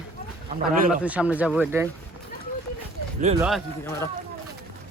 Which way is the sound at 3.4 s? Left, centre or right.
Centre.